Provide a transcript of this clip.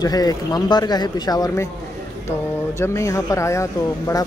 जो है एक इमामबारगाह है पेशावर में। तो जब मैं यहाँ पर आया तो बड़ा